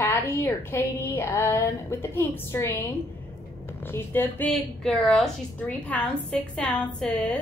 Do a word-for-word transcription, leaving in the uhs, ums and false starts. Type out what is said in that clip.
Patty or Katie um, with the pink string. She's the big girl. She's three pounds, six ounces.